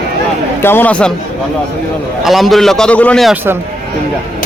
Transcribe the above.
কেমন আছেন? আলহামদুলিল্লাহ। কতগুলো নিয়ে আসছেন?